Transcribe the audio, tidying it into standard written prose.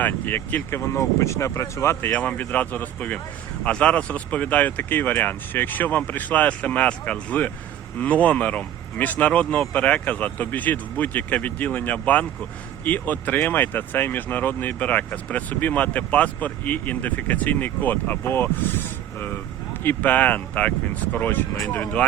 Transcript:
Як тільки воно почне працювати, я вам відразу розповім. А зараз розповідаю такий варіант, що якщо вам прийшла смс з номером міжнародного переказу, то біжіть в будь-яке відділення банку і отримайте цей міжнародний переказ. При собі мати паспорт і ідентифікаційний код або ІПН, так він скорочено, індивідуальний.